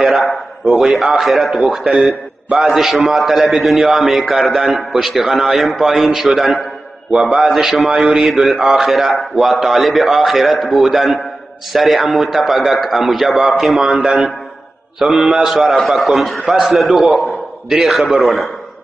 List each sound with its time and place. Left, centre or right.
0.0 s a sound: centre
0.9 s a man's voice: centre
8.0 s a man's voice: centre
8.3 s a man's voice: centre
13.9 s a man's voice: centre
15.0 s a man's voice: centre